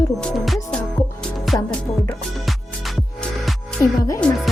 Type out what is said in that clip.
ರುಬ್ಕೊಂಡ್ರೆ ಸಾಕು ಸಾಂಬಾರು ಪೌಡ್ರು. ಇವಾಗ ಈ ಮಸಾಲೆ.